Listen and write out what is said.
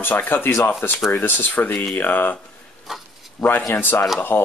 So I cut these off the sprue. This is for the right-hand side of the hull.